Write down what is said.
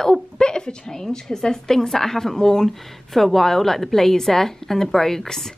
A little bit of a change because there's things that I haven't worn for a while, like the blazer and the brogues.